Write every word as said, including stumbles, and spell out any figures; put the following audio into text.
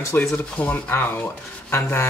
I'm so lazy to pull them out, and then